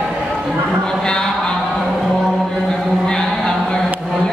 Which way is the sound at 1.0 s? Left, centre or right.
Centre.